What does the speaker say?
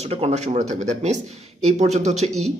Conduction মোডে থাকবে। That means এই পর্যন্ত হচ্ছে ই।